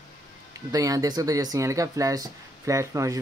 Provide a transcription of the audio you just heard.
तो यहाँ देख सकते हो जैसे यहाँ लिखा फ्लैश।